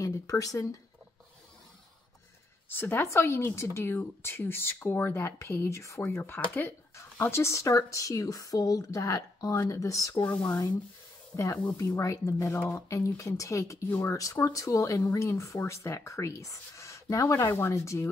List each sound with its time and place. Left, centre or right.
0.0 s speech: left
2.7 s speech: left
6.0 s speech: left
7.2 s speech: left
10.2 s speech: centre
11.3 s speech: left